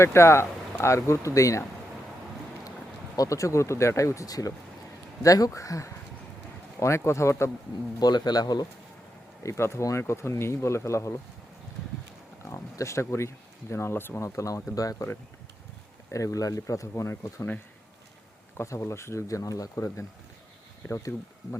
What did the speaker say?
একটা আর গুরুত্ব দেই না, অথচ গুরুত্ব দেওয়াটাই উচিত ছিল। যাই হোক, অনেক কথাবার্তা বলে ফেলা হলো, এই প্রাতঃভ্রমণের কথন নিয়েই বলে ফেলা হলো। চেষ্টা করি যেন আল্লাহ সুবহানাহু ওয়া তাআলা আমাকে দয়া করেন, রেগুলারলি প্রাতঃভ্রমণের কথনে কথা বলার সুযোগ যেন আল্লাহ করে দেন। এটা অতি মানে।